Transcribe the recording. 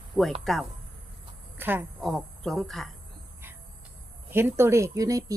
กล้วยเก่า ค่ะ ออกสองข้าง เห็นตัวเลขอยู่ในปี